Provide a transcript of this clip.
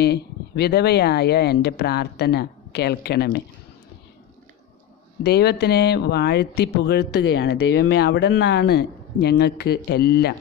വിധവയായ എന്റെ പ്രാർത്ഥന കേൾക്കണമേ. ദൈവത്തിനെ വാഴ്ത്തി പുകഴ്ത്തുകയാണ്. ദൈവമേ, അവിടെ നിന്നാണ് ഞങ്ങൾക്ക് എല്ലാം.